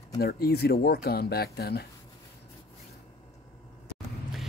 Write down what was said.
And they're easy to work on back then.